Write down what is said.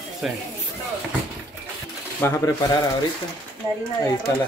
Sí. Vas a preparar ahorita. La harina de Ahí está la